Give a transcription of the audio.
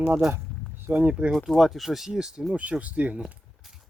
Треба сьогодні приготувати щось їсти, ну, ще встигну.